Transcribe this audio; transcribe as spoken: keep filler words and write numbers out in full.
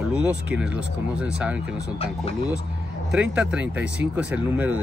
Coludos, quienes los conocen saben que no son tan coludos. treinta treinta y cinco es el número de